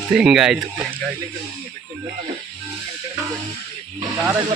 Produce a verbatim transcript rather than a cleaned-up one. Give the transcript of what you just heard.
ಹೆಂಗಾಯ್ತು?